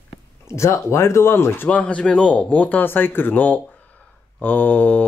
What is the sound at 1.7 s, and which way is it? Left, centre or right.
Speech, centre.